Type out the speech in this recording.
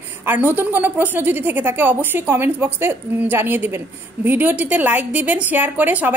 আর নতুন কোনো প্রশ্ন যদি থেকে থাকে অবশ্যই কমেন্টস বক্সে জানিয়ে দিবেন। ভিডিওটিতে লাইক দিবেন, শেয়ার করে সবাই।